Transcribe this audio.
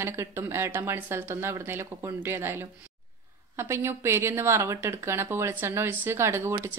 കിട്ടും. ഏട്ടൻ പണി സ്ഥലത്തുനിന്ന് എവിടുന്നേലൊക്കെ കൊണ്ടുവരും ഏതായാലും. അപ്പം ഇനി ഉപ്പേരി ഒന്ന് വറവിട്ടെടുക്കുകയാണ്. അപ്പോൾ വെളിച്ചെണ്ണ ഒഴിച്ച് കടുക് പൊട്ടിച്ച്.